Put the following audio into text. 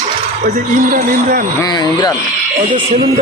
ওই যে ইমরান, ইমরান। ইমরান। ওই যে সেলুন।